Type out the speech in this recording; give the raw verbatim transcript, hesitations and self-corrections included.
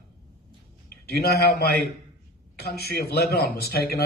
Do you know how my country of Lebanon was taken